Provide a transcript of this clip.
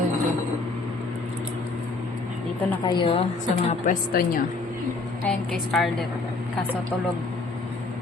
Dito na kayo sa mga pwesto nyo. Ayan kay Scarlett. Kaso tulog.